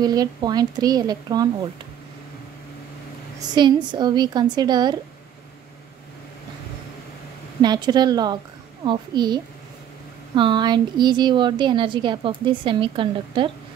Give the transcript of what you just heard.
Will get 0.3 electron volt. Since we consider natural log of E and Eg what the energy gap of the semiconductor.